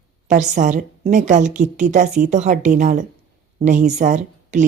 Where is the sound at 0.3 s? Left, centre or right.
Right.